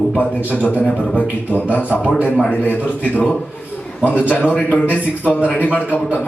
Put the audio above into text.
ಉಪಾಧ್ಯಕ್ಷ ಜೊತೆನೆ ಬರಬೇಕಿತ್ತು ಅಂತ. ಸಪೋರ್ಟ್ ಏನು ಮಾಡಿಲ್ಲ, ಎದುರಿಸ್ತಿದ್ರು. ಒಂದು ಜನವರಿ 26 ಅಂತ ರೆಡಿ ಮಾಡ್ಕೊಬಿಟ್ಟು.